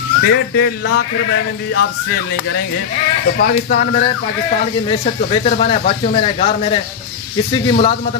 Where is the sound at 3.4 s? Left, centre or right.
Left.